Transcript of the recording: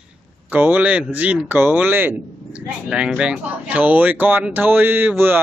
Cố lên, Jin cố lên. Leng leng. Thôi con thôi vừa.